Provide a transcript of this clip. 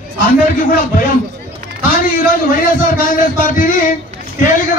అందరికీ కూడా భయం. కానీ ఈరోజు వైఎస్ఆర్ కాంగ్రెస్ పార్టీని తేలికగా.